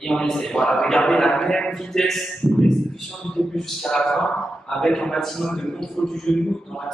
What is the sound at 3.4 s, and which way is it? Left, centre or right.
A man's voice, centre.